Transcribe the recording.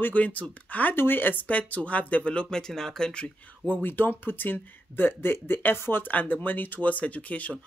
How do we expect to have development in our country when we don't put in the effort and the money towards education?